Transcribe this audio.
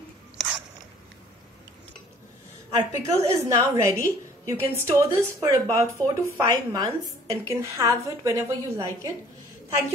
Our pickle is now ready. You can store this for about 4 to 5 months and can have it whenever you like it. Thank you.